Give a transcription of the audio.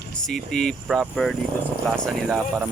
City proper dito sa plaza nila para.